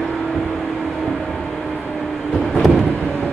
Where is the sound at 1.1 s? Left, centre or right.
Centre.